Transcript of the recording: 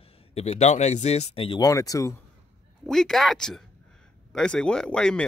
If it don't exist and you want it to, we got you. They say, what? Wait a minute.